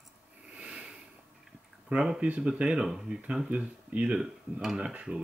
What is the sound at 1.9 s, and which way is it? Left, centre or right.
Speech, right.